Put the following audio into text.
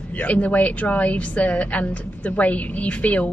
in the way it drives and the way you feel.